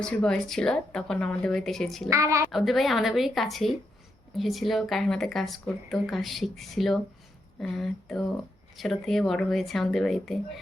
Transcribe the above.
বছর বয়স ছিল তখন আমাদের বাড়িতে এসেছিল। আমাদের বাড়ি আমাদের বাড়ির কাছেই এসেছিল, কারখানাতে কাজ করতো, কাজ শিখছিল। তো ছোটো থেকে বড় হয়েছে আমাদের বাড়িতে।